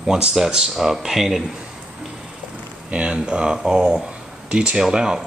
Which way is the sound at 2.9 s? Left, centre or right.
Centre.